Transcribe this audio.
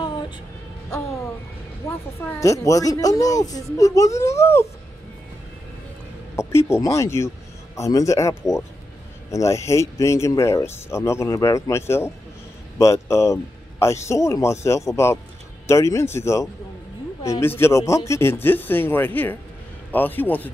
Large waffle fries. That wasn't enough. It wasn't enough. Now, people, mind you, I'm in the airport, and I hate being embarrassed. I'm not going to embarrass myself, but I saw it myself about 30 minutes ago. And Miss Ghetto Pumpkin, in this thing right here, all she wants to